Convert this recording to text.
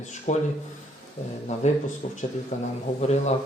В школі на випуску вчителька нам говорила.